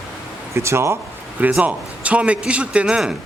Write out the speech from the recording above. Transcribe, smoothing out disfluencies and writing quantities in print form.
그쵸? 그래서 처음에 끼실 때는